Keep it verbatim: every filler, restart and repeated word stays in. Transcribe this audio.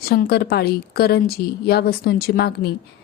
शंकरपाळी, करंजी या वस्तूंची मागणी.